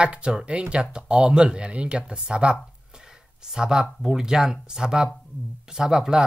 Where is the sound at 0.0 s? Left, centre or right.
Right.